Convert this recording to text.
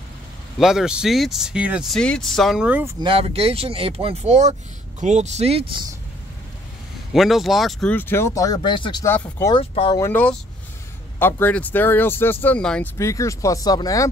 Leather seats, heated seats, sunroof, navigation, 8.4, cooled seats, windows, locks, cruise, tilt, all your basic stuff, of course, power windows, upgraded stereo system, 9 speakers plus sub and amp.